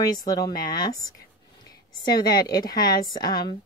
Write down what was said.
Little mask so that it has